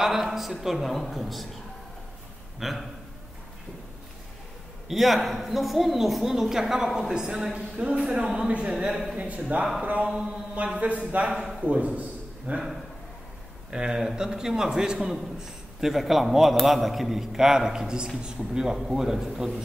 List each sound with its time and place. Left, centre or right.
0.0 s a woman's voice: centre
2.6 s a woman's voice: centre
4.8 s a woman's voice: centre
7.7 s speech: right
8.4 s mantra: right
9.8 s a sound: right
10.0 s mantra: centre
12.0 s a sound: right
13.7 s a man's voice: centre